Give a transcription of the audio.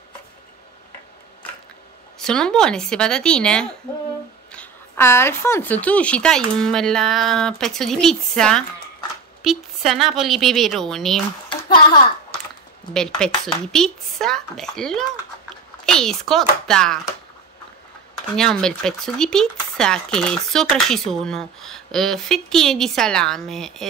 Sono buone queste patatine? Alfonso, tu ci tagli un bel pezzo di pizza? Pizza Napoli peperoni. Bel pezzo di pizza, bello. E scotta! Prendiamo un bel pezzo di pizza che sopra ci sono fettine di salame.